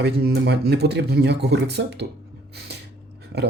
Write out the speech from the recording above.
Навіть не потрібно ніякого рецепту.